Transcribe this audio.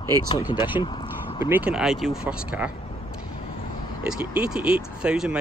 Excellent condition. Would make an ideal first car. It's got 88,000 miles.